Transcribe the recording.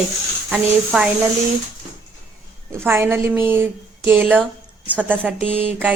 आणि finally finally मी केलं स्वतःसाठी. काय.